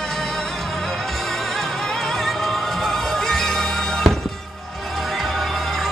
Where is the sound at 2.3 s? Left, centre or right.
Centre.